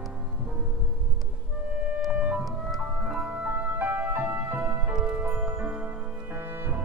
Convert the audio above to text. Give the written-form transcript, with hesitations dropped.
(no speech)